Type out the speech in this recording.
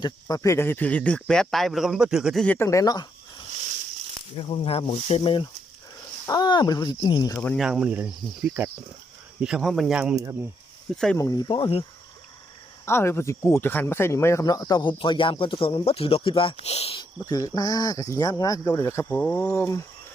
จะประเภทจะถือดึกแปะตายไปแล้วก็มันบ่ถือก็สิเฮ็ดจังได๋เนาะ เดี๋ยวผมหาหม่องเซ็ตไหม มันผมสินี่ครับมันยางมันนี่แหละนี่พิกัด นี่ครับเพราะมันยางมันนี่ครับนี่คือใส่หม่องนี้บ่หือ อ้าวเดี๋ยวผมสิกู้จะคันมาใส่นี่ไหมนะครับเนาะแต่ผมขอยามก่อนทุกคนมันบ่ถือดอกคิดว่า บ่ถือหน้าก็สิยามงาคือเก่าเลยครับผม